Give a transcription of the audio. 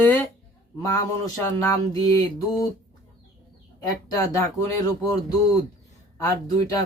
মা মনসার নাম দিয়ে দুধ, একটা ঢাকনের উপর দুধ আর দুইটা।